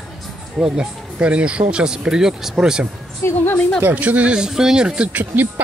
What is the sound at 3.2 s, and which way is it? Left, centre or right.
Speech, left.